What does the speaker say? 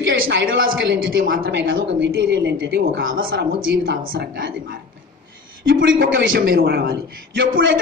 Education ideological entity మాత్రమే కాదు, ఒక మెటీరియల్ ఎంటిటీ, ఒక అవసరము, జీవిత అవసరంగా అది మారిపోయింది. ఇప్పుడు ఇంకొక విషయం మీరు రావాలి. ఎప్పుడైతే